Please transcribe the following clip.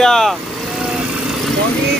Ya.